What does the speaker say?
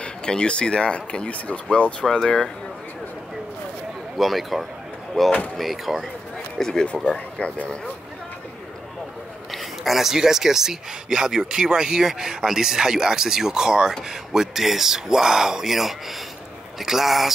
Can you see that? Can you see those welds right there? Well-made car. Well-made car. It's a beautiful car. God damn it. And as you guys can see, you have your key right here, and this is how you access your car with this. Wow, you know, the glass.